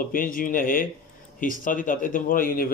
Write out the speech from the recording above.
59 He studied at Edinburgh.